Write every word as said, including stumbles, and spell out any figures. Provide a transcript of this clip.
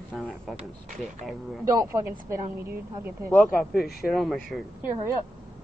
I might fucking spit everywhere. Don't fucking spit on me, dude. I'll get pissed. Fuck, I put shit on my shirt. Here, hurry up.